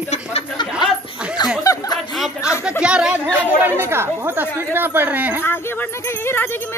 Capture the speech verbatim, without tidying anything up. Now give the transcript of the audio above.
आप, आपका क्या राज है आगे बढ़ने का? बहुत स्पीड में आप बढ़ रहे हैं। आगे बढ़ने का यही राज है कि।